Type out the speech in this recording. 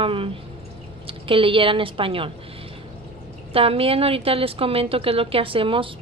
Que leyera en español. También ahorita les comento qué es lo que hacemos.